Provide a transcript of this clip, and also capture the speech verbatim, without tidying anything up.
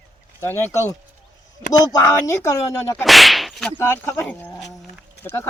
તને કહું, બહુ પાવર નહીં કરવાનો, નકર નકર ખબર નકર.